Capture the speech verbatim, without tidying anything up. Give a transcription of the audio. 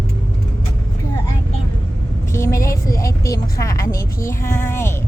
คือไอติม พี่ไม่ได้ซื้อไอติมค่ะ อันนี้พี่ให้